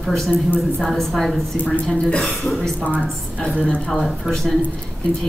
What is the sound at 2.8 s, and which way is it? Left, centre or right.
Speech, left.